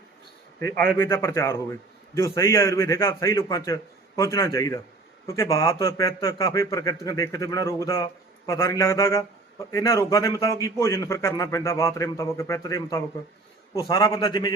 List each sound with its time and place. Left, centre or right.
0.9 s a man's voice: centre